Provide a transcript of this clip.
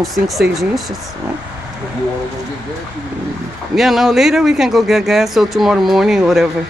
5, 6 inches, né? If you want to go get gas, you can get Yeah, no, later we can go get gas or tomorrow morning, whatever.